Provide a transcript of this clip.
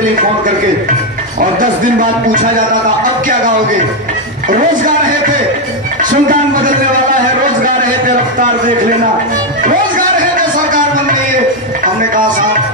Phone करके, और 10 दिन बाद पूछा जाता था अब क्या गाओगे। रोज गा रहे थे सुल्तान बदलने वाला है, रोज गा रहे थे रफ्तार देख लेना, रोज गा रहे थे सरकार बन गई है। हमने कहा साहब।